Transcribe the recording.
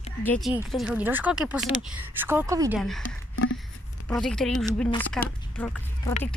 Děti, kteří chodí do školky, poslední školkový den. Pro ty, kteří už by dneska, pro ty,